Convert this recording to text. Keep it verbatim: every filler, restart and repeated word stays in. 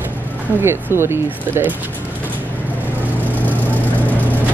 I'll get two of these today.